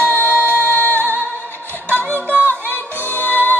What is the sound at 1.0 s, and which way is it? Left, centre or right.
Music, right.